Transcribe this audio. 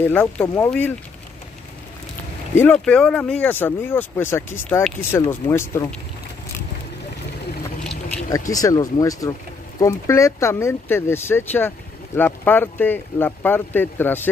El automóvil. Y lo peor, amigas, amigos, pues aquí está, aquí se los muestro. Aquí se los muestro. Completamente deshecha la parte trasera.